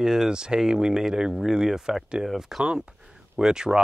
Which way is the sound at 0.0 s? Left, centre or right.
Centre.